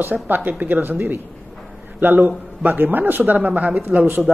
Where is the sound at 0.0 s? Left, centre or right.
Right.